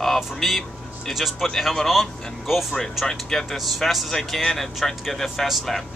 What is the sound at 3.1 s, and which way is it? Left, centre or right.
Speech, centre.